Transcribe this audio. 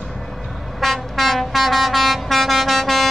(no speech)